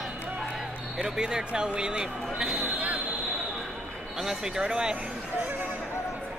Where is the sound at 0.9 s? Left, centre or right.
Centre.